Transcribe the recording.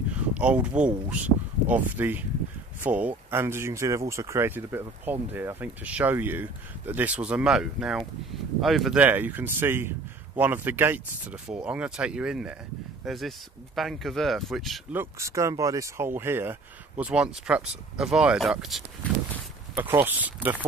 Old walls of the fort, and as you can see, they've also created a bit of a pond here, I think, to show you that this was a moat. Now over there you can see one of the gates to the fort. I'm going to take you in there. There's this bank of earth which looks, going by this hole here, was once perhaps a viaduct across the fort.